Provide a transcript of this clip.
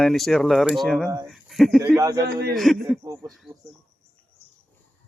Ni Sir Lawrence yan. Kaya gagano'n yun. Pupuspusan.